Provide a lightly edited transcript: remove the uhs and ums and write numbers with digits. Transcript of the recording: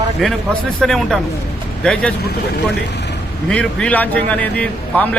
నేను ప్రశ్నిస్తూనే ఉంటాను. దయచేసి గుర్తుపెట్టుకోండి, మీరు ప్రీ లాంచింగ్ అనేది ఫామ్.